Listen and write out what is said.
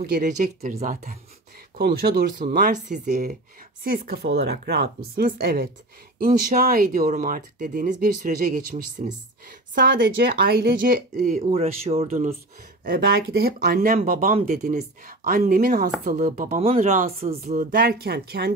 Gelecektir zaten. Konuşa dursunlar sizi. Siz kafa olarak rahat mısınız? Evet. İnşa ediyorum artık dediğiniz bir sürece geçmişsiniz. Sadece ailece uğraşıyordunuz. Belki de hep annem babam dediniz. Annemin hastalığı, babamın rahatsızlığı derken kendi